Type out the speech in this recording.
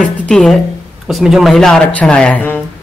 स्थिति है उसमें जो महिला आरक्षण आया है।